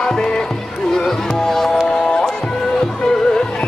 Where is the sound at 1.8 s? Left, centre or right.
Centre.